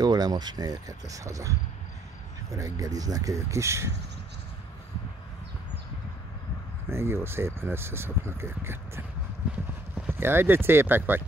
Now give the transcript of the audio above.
Jó lemosni őket, ez haza. És akkor reggeliznek ők is. Még jó szépen összeszoknak ők ketten. Jaj, de szépek vagy!